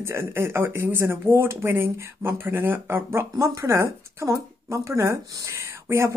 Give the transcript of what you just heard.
Who's an award-winning mumpreneur. Come on, mumpreneur. We have